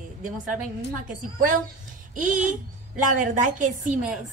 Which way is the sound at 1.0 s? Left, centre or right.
Right.